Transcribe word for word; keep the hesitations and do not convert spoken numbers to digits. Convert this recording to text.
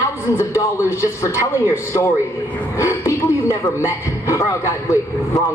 Thousands of dollars just for telling your story. People you've never met. Or oh God, wait, wrong.